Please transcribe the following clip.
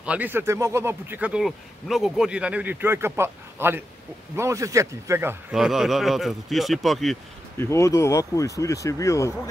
Ali nisam te mogao odmah počekati, mnogo godina ne vidim čovjeka, pa, ali uglavnom se sjetim svega. Da, ti si ipak i hodao ovako i svugdje si bio.